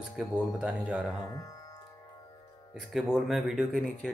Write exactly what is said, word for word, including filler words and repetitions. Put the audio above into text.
इसके बोल बताने जा रहा हूँ। इसके बोल मैं वीडियो के नीचे।